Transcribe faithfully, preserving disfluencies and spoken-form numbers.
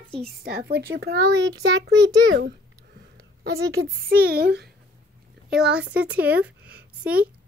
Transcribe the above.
Stuff, which you probably exactly do. As you can see, I lost a tooth. See?